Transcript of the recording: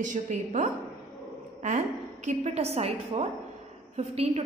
Tissue paper and keep it aside for 15 to